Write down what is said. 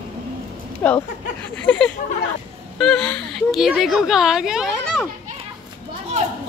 কি দেখো कहाँ गया?